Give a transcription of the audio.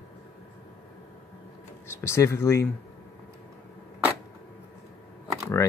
Specifically, right